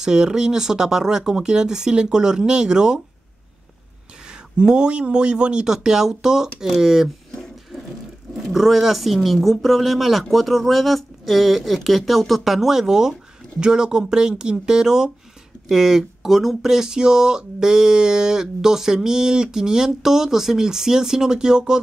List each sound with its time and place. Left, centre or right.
0.0 s speech: centre
4.3 s speech: right
8.5 s speech: centre